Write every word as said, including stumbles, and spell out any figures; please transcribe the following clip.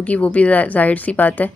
वो भी जाहिर सी बात है।